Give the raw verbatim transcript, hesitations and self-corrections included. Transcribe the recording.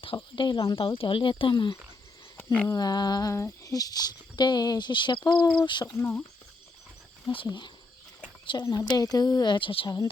Thọ đây lòng tàu cho liệt ta mà nửa đây sẽ sẽ bố sổ nó nó chỉ chợ nó đây từ chợ chợ.